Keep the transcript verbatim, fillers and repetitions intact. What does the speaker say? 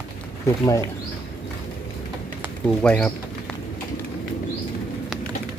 ลูกไม้ ปลูกไว้ครับ